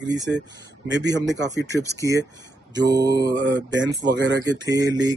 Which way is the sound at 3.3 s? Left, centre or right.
Right.